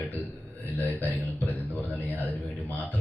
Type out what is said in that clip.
എല്ലാ കാര്യങ്ങളും പറയുന്നത് എന്ന് പറഞ്ഞാൽ ഞാൻ അതിനു വേണ്ടി മാത്രം.